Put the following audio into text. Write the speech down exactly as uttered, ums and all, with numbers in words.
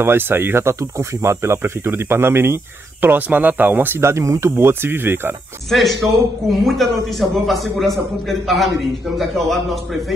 Vai sair, já tá tudo confirmado pela Prefeitura de Parnamirim, próxima a Natal, uma cidade muito boa de se viver, cara. Sextou com muita notícia boa para a segurança pública de Parnamirim. Estamos aqui ao lado do nosso prefeito.